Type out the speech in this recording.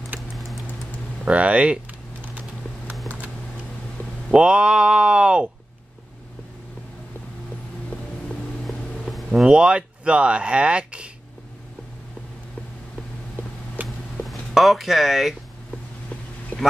Right? Whoa! What the heck? Okay.